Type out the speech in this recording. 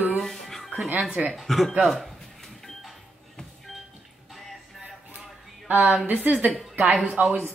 Couldn't answer it. Go. This is the guy who's always